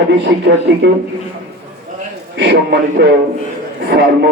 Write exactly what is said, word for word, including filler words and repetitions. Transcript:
শিক্ষার্থীকে সম্মানিত স্যার।